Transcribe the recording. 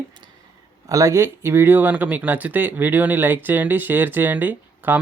అలాగే ఈ వీడియో కనుక మీకు నచ్చితే వీడియోని లైక్ చేయండి, షేర్ చేయండి.